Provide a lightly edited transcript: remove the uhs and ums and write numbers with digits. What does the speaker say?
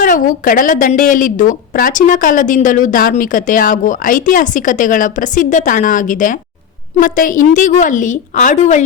ನಗರವು ಕಡಲ ದಂಡೆಯಲ್ಲಿದ್ದು ಪ್ರಾಚೀನ ಕಾಲದಿಂದಲೂ ಧಾರ್ಮಿಕತೆ ಹಾಗೂ ಐತಿಹಾಸಿಕತೆಗಳ ಪ್ರಸಿದ್ಧ ತಾಣ ಆಗಿದೆ. ಮತ್ತು ಇಂದಿಗೂ ಅಲ್ಲಿ ಆಡುವಳ್ಳಿ.